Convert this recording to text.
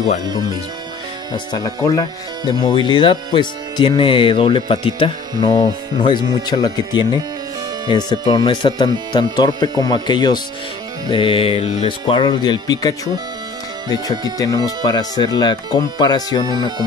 Igual, lo mismo. Hasta la cola. De movilidad, pues tiene doble patita, no es mucha la que tiene. Pero no está tan torpe como aquellos del Squirtle y el Pikachu. De hecho, aquí tenemos para hacer la comparación, una.